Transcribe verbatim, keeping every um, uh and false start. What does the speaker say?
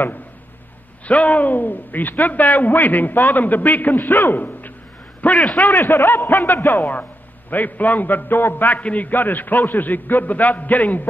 So he stood there waiting for them to be consumed. Pretty soon he said, "Open the door." They flung the door back and he got as close as he could without getting